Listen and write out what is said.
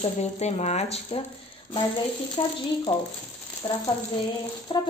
Veio temática, mas aí fica a dica, ó, pra fazer, pra